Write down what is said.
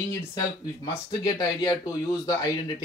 Itself, you must get idea to use the identity.